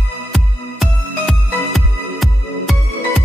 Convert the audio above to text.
(no speech)